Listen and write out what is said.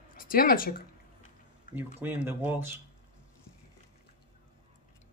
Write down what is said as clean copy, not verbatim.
Стеночек. You clean the walls.